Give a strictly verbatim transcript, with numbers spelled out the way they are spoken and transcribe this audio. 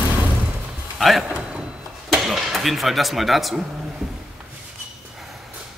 Ah ja. So, auf jeden Fall das mal dazu.